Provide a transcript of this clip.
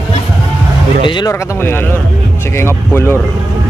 Ini lur ketemu dengan lur. Siki ngebul lur.